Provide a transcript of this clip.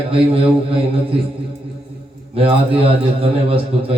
કહ્યું એવું કંઈ નથી. મેં આજે આજે તને વસ્તુ કહી.